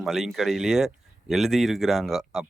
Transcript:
மளிகை கடையிலேயே எழுதியிருக்கிறாங்க.